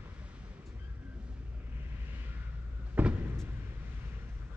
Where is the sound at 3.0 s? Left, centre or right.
Right.